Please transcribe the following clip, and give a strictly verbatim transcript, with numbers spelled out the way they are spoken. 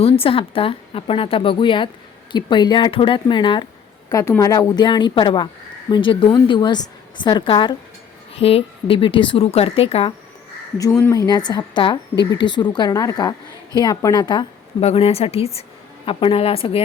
जूनचा हप्ता आपण आता बघूयात की पहिल्या आठवड्यात मिळणार का तुम्हाला उद्या आणि परवा, म्हणजे दोन दिवस सरकार हे डी बी टी सुरू करते का, जून महिन्याचा हप्ता डी बी टी सुरू करणार का, हे आपण आता बघण्यासाठीच आपणाला सगळ्या.